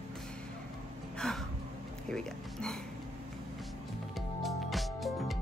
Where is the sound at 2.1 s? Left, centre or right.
Centre.